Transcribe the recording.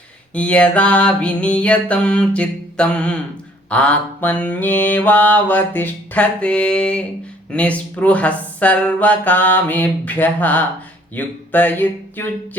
యదా వినియతం చిత్తం ఆత్మన్యేవావతిష్ఠతే నిస్పృహ సర్వకామేభ్యః యుక్త ఇత్యుచ్యతే.